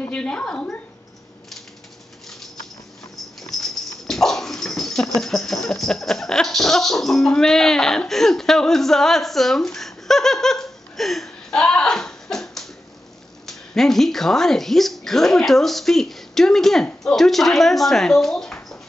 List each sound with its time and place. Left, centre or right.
0.1 s a woman's voice: centre
3.5 s speech: centre